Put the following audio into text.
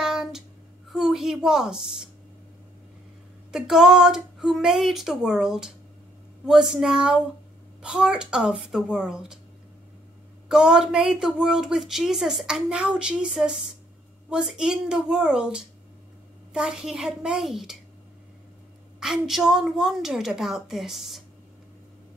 Who he was. The God who made the world was now part of the world. God made the world with Jesus, and now Jesus was in the world that he had made. And John wondered about this.